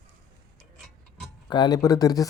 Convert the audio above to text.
Caliper തിരിച്ച്.